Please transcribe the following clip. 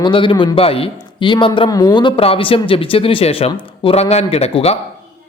ഉറങ്ങുന്നതിനു മുൻപായി ഈ മന്ത്രം 3 പ്രാവശ്യം ജപിച്ചതിനു ശേഷം ഉറങ്ങാൻ കിടക്കുക.